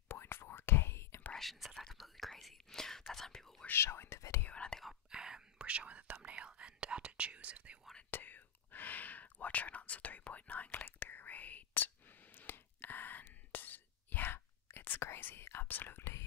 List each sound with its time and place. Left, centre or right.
0.1 s whispering: left
1.3 s whispering: centre
3.6 s whispering: left
4.5 s whispering: centre
5.1 s whispering: centre
8.1 s whispering: left